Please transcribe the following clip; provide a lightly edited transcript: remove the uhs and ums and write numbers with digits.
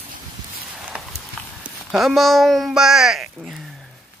Come on back.